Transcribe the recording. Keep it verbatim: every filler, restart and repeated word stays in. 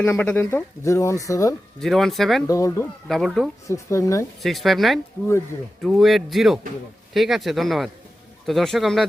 নাম্বারটা দেন তো। Zero one seven zero one seven double two double two six five nine six five nine two eight zero. Two eight zero. ঠিক আছে, ধন্যবাদ। তো দর্শক, আমরা।